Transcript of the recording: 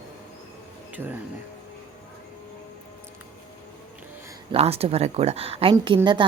చూడండి లాస్ట్ వరకు కూడా. అండ్ కింద.